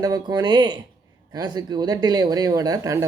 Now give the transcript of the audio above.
தாண்டவக்கோனே, காசுக்கு உதட்டிலே உரையோடா தாண்டவ.